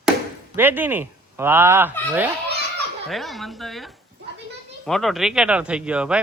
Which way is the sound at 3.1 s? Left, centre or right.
Centre.